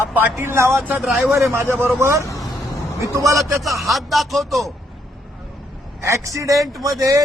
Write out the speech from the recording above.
पाटील नावाचा ड्रायव्हर आहे माझ्या बरोबर. मी तुम्हाला त्याचा हात दाखवतो. ॲक्सिडेंट मध्ये.